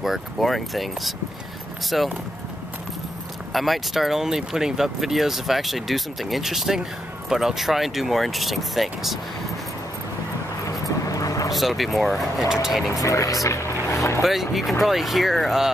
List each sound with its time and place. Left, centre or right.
0.0 s speech: centre
3.5 s speech: centre
11.5 s speech: centre
13.0 s speech: left
14.2 s speech: centre